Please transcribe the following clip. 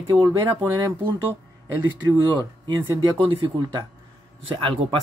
Que volver a poner en punto el distribuidor y encendía con dificultad. Entonces algo pasa.